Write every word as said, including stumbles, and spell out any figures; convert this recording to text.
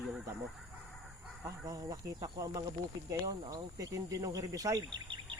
Yung damo. Ah, na- nakita ko ang mga bukid ngayon, ang titindi ng herbicide.